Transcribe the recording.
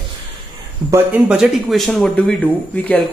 But in budget equation, what do we do? We calculate.